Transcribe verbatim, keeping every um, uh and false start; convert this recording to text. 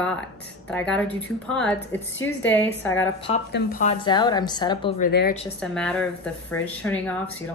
That I gotta do two pods. It's Tuesday, so I gotta pop them pods out. I'm set up over there. It's just a matter of the fridge turning off so you don't